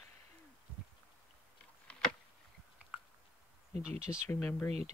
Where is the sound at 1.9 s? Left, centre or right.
Centre.